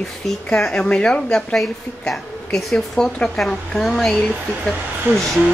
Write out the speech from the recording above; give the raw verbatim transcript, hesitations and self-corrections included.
Fica, é o melhor lugar pra ele ficar. Porque se eu for trocar na cama, ele fica fugindo.